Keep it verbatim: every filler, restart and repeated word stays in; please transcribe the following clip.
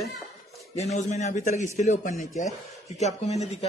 ये नोज मैंने अभी तक इसके लिए ओपन नहीं किया है क्योंकि आपको मैंने दिखाया।